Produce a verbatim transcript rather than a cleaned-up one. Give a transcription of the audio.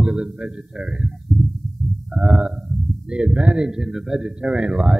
Than vegetarians. Uh, the advantage in the vegetarian life.